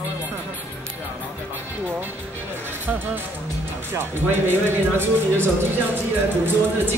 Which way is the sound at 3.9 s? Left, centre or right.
Right.